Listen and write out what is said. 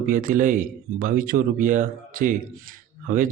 રૂપિયાથી લઈ 2200 રૂપિયા છે. હવે.